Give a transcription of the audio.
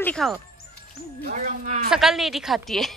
दिखाओ, शकल नहीं दिखाती है।